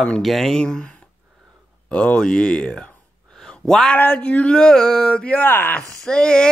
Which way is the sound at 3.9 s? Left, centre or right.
Left.